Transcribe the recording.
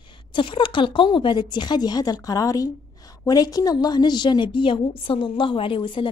تفرق القوم بعد اتخاذ هذا القرار، ولكن الله نجى نبيه صلى الله عليه وسلم.